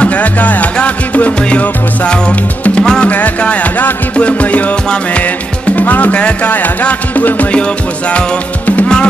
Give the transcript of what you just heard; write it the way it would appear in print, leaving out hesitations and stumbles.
Ka eka ya ga ka igwe enweghị opụsa o. Mara ka eka ya ga ka igwe enweghị onwa mee. Mara ka eka ya ga ka igwe enweghị opụsa o. Mara.